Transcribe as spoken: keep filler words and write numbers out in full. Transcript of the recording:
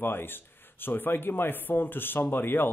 Device. So if I give my phone to somebody else,